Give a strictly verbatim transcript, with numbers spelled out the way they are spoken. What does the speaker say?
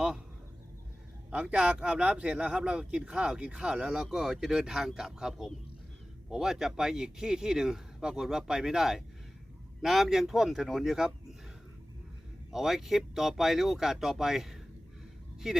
หลังจากอาบน้ำเสร็จแล้วครับ เราก็กินข้าวกินข้าวแล้วเราก็จะเดินทางกลับครับผม ผมว่าจะไปอีกที่ที่หนึ่งปรากฏว่าไปไม่ได้ น้ำยังท่วมถนนอยู่ครับ เอาไว้คลิปต่อไปหรือโอกาสต่อไป ที่ไหน